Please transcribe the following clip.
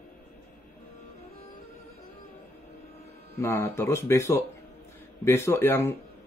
Nah, terus besok yang